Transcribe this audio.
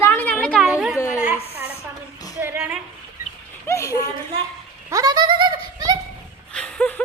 ഇതാണ് ഞങ്ങളുടെ കാറ്. കയറാണ്.